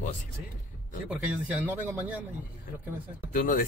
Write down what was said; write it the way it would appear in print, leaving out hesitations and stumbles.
Negocio. Sí, porque ellos decían, no vengo mañana y lo que me sea. Uno.